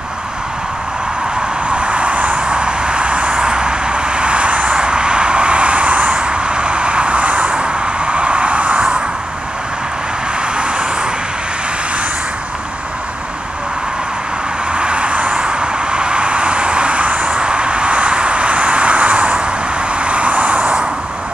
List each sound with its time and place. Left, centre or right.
1.7 s vehicle: right
2.3 s vehicle: right
4.7 s vehicle: right
10.6 s vehicle: right
14.7 s vehicle: right